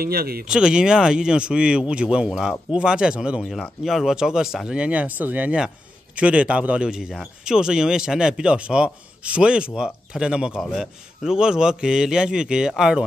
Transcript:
这个银元啊，已经属于五级文物了，无法再生的东西了。你要说找个30年前、40年前，绝对达不到六七千。就是因为现在比较少，所以说它才那么高的。如果说给连续给20多。